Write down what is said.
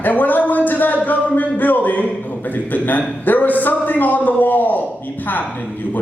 And when I went to that government building, แล้วผมไปถึงตึกนั้น there was something on the wall. มีภาพหนึ่งอยู่บน